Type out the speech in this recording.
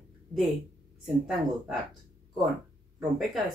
De Zentangle Art con rompecabezas.